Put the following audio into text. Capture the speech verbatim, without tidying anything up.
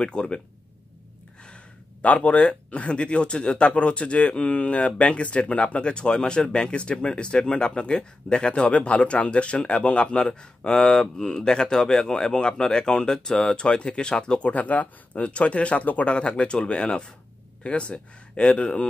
করবেন। তারপরে দ্বিতীয় হচ্ছে, তারপর হচ্ছে যে ব্যাংক স্টেটমেন্ট, আপনাকে ছয় মাসের bank statement statement আপনাকে দেখাতে হবে, ভালো ট্রানজ্যাকশন এবং আপনার দেখাতে হবে, এবং আপনার অ্যাকাউন্টে ছয় থেকে সাত লক্ষ টাকা, ছয় থেকে সাত লক্ষ টাকা থাকলে চলবে, এনাফ, ঠিক আছে। এর।